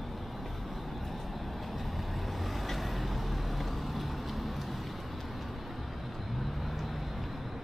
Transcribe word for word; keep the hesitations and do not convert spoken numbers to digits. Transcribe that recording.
(no speech)